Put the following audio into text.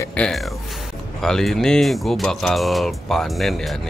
Kali ini gue bakal panen ya.